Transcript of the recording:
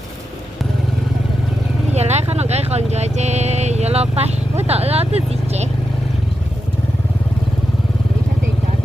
Giờ lấy khá là cái còn giờ chơi giờ lo bay, bố tao ở từ gì chế.